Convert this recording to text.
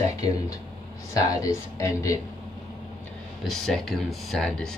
Second saddest ending. The second saddest.